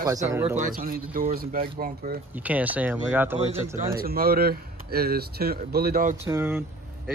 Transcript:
Lights under the doors. Work lights underneath the doors and back bumper. You can't see them. We got to wait till tonight. Done to motor is Bully Dog tune.